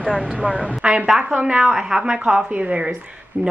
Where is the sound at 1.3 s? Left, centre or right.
Right.